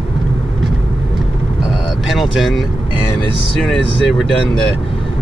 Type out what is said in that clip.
Pendleton, and as soon as they were done the